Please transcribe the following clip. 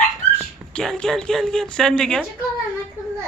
Gel gel gel gel. Sen de gel. Küçük olan akıllı.